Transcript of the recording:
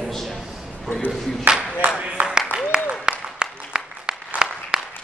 For your future.